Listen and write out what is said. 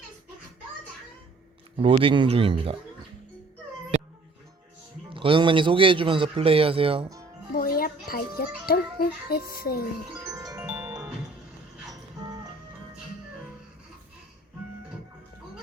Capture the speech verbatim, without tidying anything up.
로딩 중입니다. 권영만이 소개해주면서 플레이하세요. 뭐야, 바이어트 했어요.